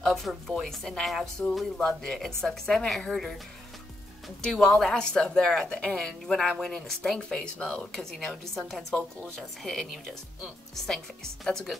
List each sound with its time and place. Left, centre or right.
0.0 s speech: centre
1.4 s a woman's voice: centre
4.5 s a woman's voice: centre
7.5 s speech: left
7.8 s speech: centre
11.4 s speech: centre